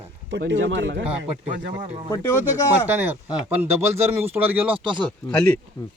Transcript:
पंजा मारला का? हा, पट्टे होते, पट्टे. पट्टे होते का? पट्टा नाही यार. पण डबल जर मी ऊस तोडायला गेलो असतो असं खाली.